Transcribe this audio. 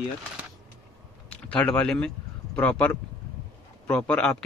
Third वाले में proper आपके।